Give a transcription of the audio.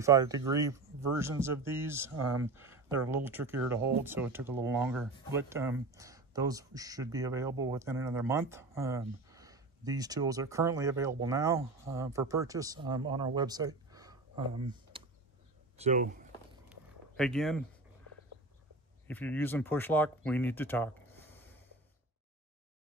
5-degree versions of these. They're a little trickier to hold, so it took a little longer, but those should be available within another month. These tools are currently available now for purchase on our website. So again, if you're using PushLock, we need to talk.